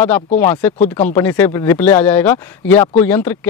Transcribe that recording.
आपको वहाँ से खुद कंपनी से रिप्लाई आ जाएगा ये आपको यंत्र।